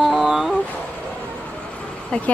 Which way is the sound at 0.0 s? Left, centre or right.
Centre.